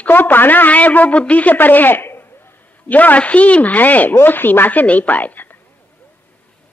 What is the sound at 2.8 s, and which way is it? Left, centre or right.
A woman's voice, left.